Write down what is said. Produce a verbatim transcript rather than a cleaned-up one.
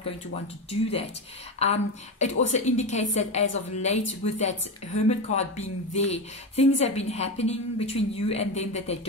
Going to want to do that. Um, it also indicates that as of late, with that Hermit card being there, things have been happening between you and them that they